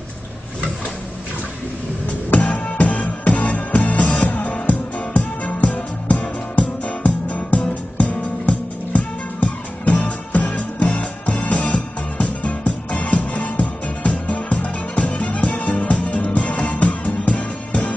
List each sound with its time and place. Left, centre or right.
2.3 s music: left